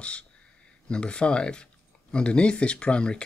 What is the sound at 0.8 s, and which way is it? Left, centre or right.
Speech, centre.